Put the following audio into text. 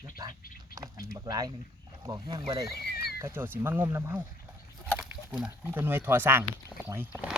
อย่าปาก หันบักหลายหนึ่ง บอกแฮงบ่ได้ เขาเจ้าสิมางมนำเฮา พู้นน่ะ มีแต่หน่วยถ่อช้าง หอย